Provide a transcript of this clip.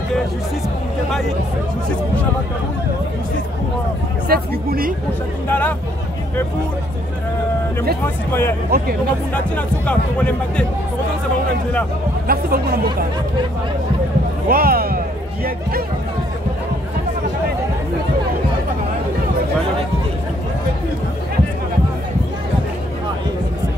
Justice pour Mukebayi, justice pour Jean-Marc Kabund, justice pour Seth Kikuni, pour Jacques Ndala et pour le mouvement citoyen. Ok. Tokobunda ntina suka, tokolemba te, tokozongisa bango na nzela. Merci beaucoup na mboka. Wow.